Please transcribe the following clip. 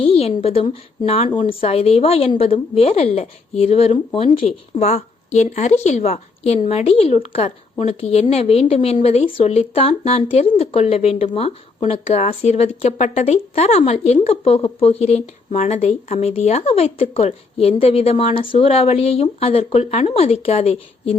நீ என்பதும் நான் உன் சாய்தேவா என்பதும் வேறல்ல, இருவரும் ஒன்றே. வா, என் அருகில் வா, என் மடியில் உட்கார். உனக்கு என்ன வேண்டும் என்பதை சொல்லித்தான் நான் தெரிந்து கொள்ள வேண்டுமா? உனக்கு ஆசீர்வதிக்கப்பட்டதை தராமல் எங்கு போகப் போகிறேன்? மனதை அமைதியாக வைத்துக்கொள். எந்த விதமான சூறாவளியையும் அதற்குள் அனுமதிக்காதே.